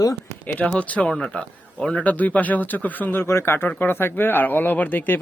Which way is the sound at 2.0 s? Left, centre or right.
Left.